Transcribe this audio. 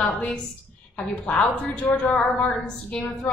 Not least, have you plowed through George R. R. Martin's Game of Thrones?